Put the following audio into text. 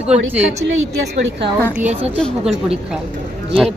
পরীক্ষা ছিল ইতিহাস পরীক্ষা, ও দিয়েছে হচ্ছে ভূগোল পরীক্ষা। যে।